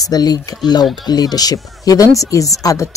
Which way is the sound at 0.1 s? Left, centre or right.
Left.